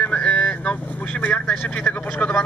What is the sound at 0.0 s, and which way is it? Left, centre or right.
Vehicle, left.